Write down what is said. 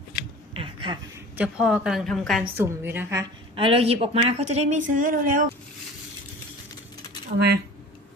อ่ะค่ะเจ้าพ่อกำลังทำการสุ่มอยู่นะคะเอาเราหยิบออกมาเขาจะได้ไม่ซื้อเร็วๆเอามา